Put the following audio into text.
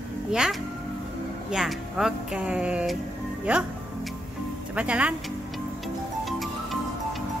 Ya? Ya, oke. Yuk. Coba jalan.